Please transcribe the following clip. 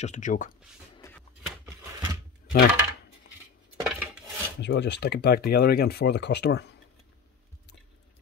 Just a joke. Now, as well just stick it back together again for the customer.